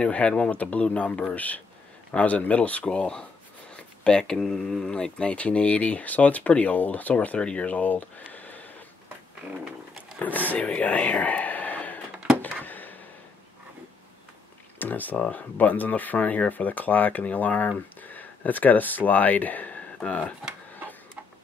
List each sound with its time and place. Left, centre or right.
0.0 s speech: left
10.5 s speech: left
12.6 s a sound: left
14.8 s speech: left